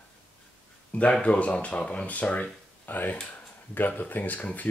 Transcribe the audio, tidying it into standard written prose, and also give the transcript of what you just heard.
That goes on top. I'm sorry, I got the things confused.